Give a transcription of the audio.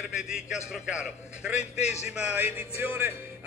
Di Castrocaro, 30ª edizione.